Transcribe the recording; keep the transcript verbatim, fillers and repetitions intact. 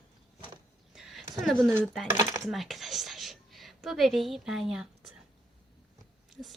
Sonra bunu ben yaptım arkadaşlar. Bu bebeği ben yaptım. Nasıl?